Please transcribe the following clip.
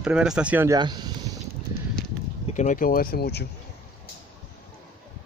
Primera estación ya. Así que no hay que moverse mucho.